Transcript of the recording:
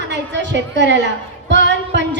म्हणायचं शेतकऱ्याला. पण पंजाब.